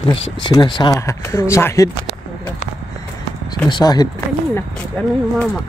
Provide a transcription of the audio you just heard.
Sinasahid. Sinasahid. Kanina, ano yung mama?